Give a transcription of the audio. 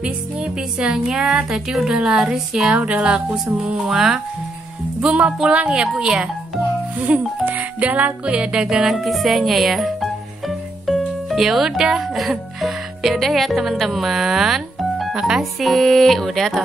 Habis nih pizzanya, tadi udah laris ya, udah laku semua. Ibu mau pulang ya, Bu ya? Udah laku ya dagangan pizzanya ya. Ya udah. Ya udah ya teman-teman. Makasih udah.